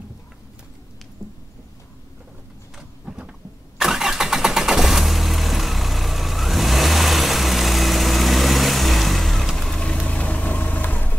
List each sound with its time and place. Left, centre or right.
3.1 s vehicle: centre
10.0 s vehicle: left